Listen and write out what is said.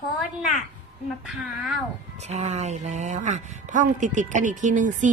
Coconut มะพร้าว ใช่แล้วอ่ะท่องติดติดๆกันอีกทีหนึ่ง C.